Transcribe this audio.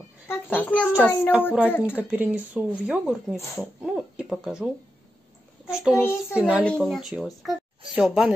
Так, сейчас аккуратненько перенесу в йогуртницу, ну и покажу, что у нас в финале получилось. Все, баночка.